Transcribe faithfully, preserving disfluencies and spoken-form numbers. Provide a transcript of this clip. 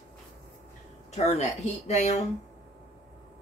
Turn that heat down.